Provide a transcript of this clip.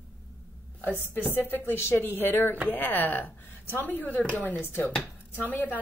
A specifically shitty hitter? Yeah. Tell me who they're doing this to. Tell me about